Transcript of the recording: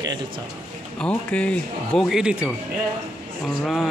Editor. Okay, Vogue editor. Yeah. All right.